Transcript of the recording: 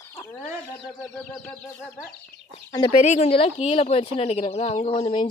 அந்த பெரிய குஞ்செல்லாம் கீழே போயிடுச்சுன்னு நினைக்கிறேன். அங்கே கொஞ்சம்.